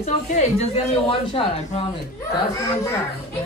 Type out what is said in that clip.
It's okay, just give me one shot, I promise. Just one shot, okay?